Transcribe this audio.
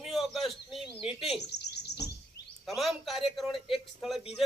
ઓગસ્ટની meeting તમામ કાર્યકરોને એક સ્થળે બીજે.